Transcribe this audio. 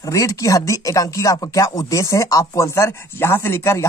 रीढ़ की हड्डी एकांकी का आपका क्या उद्देश्य है, आपको आंसर यहाँ से लेकर।